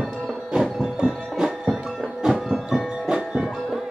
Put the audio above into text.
(no speech)